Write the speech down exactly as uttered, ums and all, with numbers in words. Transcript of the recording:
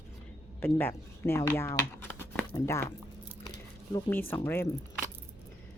เป็นแบบแนวยาว เหมือนดาบ ลูกมีดสองเล่ม